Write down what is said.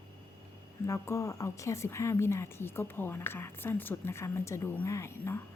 เราก็เอาแค่ 15 วินาทีก็พอนะคะ สั้นสุดนะคะ มันจะดูง่ายเนาะ